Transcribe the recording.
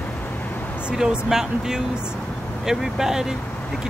See those mountain views, everybody? Look at